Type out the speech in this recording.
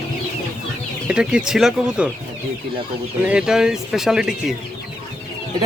এটা কি ছিলা কবুতর? জি, চিলা কবুতর। মানে এটার স্পেশালিটি কি? এটা?